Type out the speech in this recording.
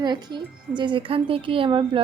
রাখি যে যেখান থেকেই আমার ব্লগ।